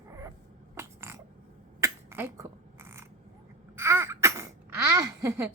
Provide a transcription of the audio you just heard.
아이코. 아!